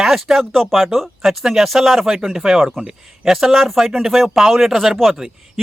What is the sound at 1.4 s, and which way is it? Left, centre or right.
Speech, centre.